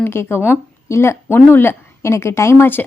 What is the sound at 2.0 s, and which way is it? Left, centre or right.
Speech, left.